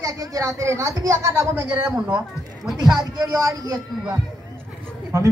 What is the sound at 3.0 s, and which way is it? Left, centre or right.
Speech, right.